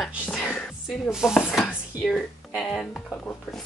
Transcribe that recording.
Studio Bones goes here and Clockwork Prince.